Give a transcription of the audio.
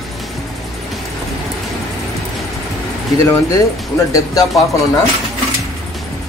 இதில் வந்து இன்னும் டெப்த்தாக பார்க்கணுன்னா.